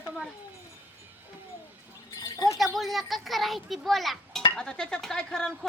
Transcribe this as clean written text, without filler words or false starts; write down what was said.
तुम्हाला. खोटं बोलू नका, खरं आहे ती बोला. आता त्याच्यात काय खरं आणि खोटं?